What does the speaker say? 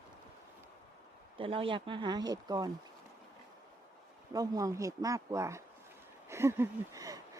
แต่เราอยากมาหาเห็ดก่อน เราห่วงเห็ดมากกว่า